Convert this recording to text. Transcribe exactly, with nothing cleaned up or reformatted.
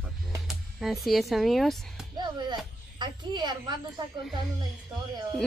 Así es, amigos. No, ¿verdad? Aquí Armando está contando una historia.